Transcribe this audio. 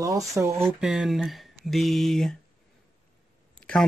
I'll also open the